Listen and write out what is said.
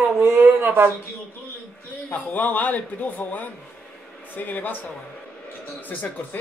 Buena, Ha jugado mal el Pitufo, weón. Sé qué le pasa, weón. César Cortés.